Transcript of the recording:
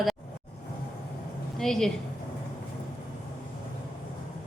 এই যে।